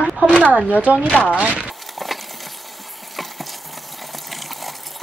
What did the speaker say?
험난한 여정이다.